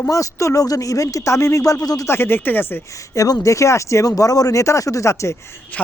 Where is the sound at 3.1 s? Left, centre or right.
Left.